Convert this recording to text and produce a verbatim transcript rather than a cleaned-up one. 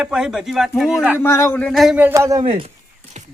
પછી બધી વાત કરીએ. હું મારા ઓલે નહીં મેળતા તમે.